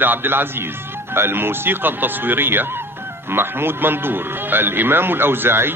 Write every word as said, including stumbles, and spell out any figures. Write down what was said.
عبد العزيز. الموسيقى التصويرية محمود مندور. الإمام الأوزاعي.